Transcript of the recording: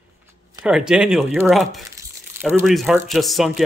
All right, Daniel, you're up. Everybody's heart just sunk.